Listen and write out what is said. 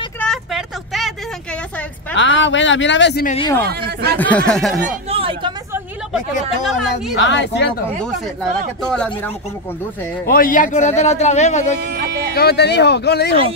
Me creo experta, ustedes dicen que yo soy experta. Ah, bueno, mira a ver si me dijo. No, ahí comenzó Gilo porque es que todos la admiramos cómo conduce. La verdad que todos la admiramos cómo conduce. Oye, acordate la otra vez, ¿cómo te dijo? ¿Cómo le dijo?